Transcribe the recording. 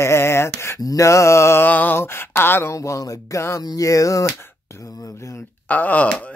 No, I don't want to gum you. Oh.